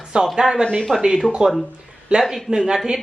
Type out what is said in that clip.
สอบได้วันนี้พอดีทุกคน แล้วอีก1 อาทิตย์